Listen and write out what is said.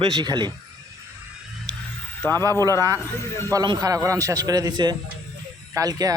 বেশি খালি। তো আবাবুলরা কলম খাড়া করান শেষ করে দিছে। কালকে।